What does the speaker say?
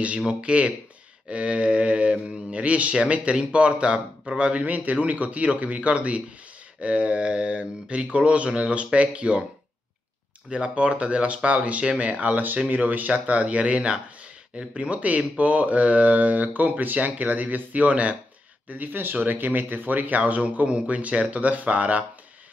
Che riesce a mettere in porta probabilmente l'unico tiro che mi ricordi pericoloso nello specchio della porta della Spal insieme alla semirovesciata di Arena nel primo tempo, complice anche la deviazione del difensore che mette fuori causa un comunque incerto Daffara.